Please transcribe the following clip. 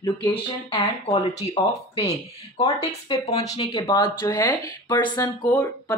Location and quality of pain. Cortex पे पहुंचने के बाद जो है पर्सन को